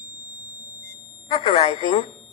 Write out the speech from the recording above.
Authorizing.